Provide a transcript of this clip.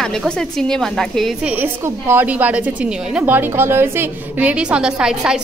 हामीले कसरी चिन्ने भन्दाखेरि चाहिँ यसको बडीबाट चाहिँ चिन्ने हो, होइन? बडी कलर चाहिँ reddish on the side.